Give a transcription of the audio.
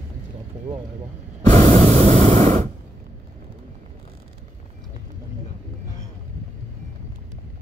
一个普罗来无？